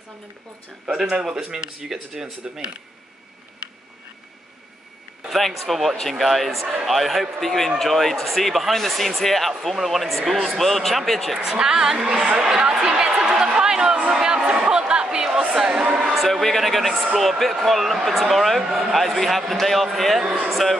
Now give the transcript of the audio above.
I'm important. But I don't know what this means you get to do instead of me. Thanks for watching, guys. I hope that you enjoyed to see behind the scenes here at Formula One in Schools World Championships. And we hope that our team gets into the final and we'll be able to record that for you also. So we're going to go and explore a bit of Kuala Lumpur tomorrow as we have the day off here. So